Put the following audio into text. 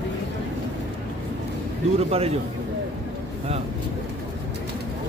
દૂર ઊભા રહેજો. હા.